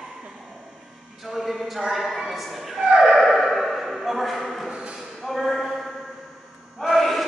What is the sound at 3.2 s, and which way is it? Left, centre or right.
Dog, centre.